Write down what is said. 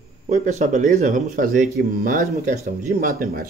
Oi pessoal, beleza? Vamos fazer aqui mais uma questão de matemática.